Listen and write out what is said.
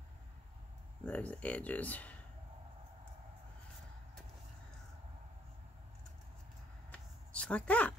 Those edges. Just like that.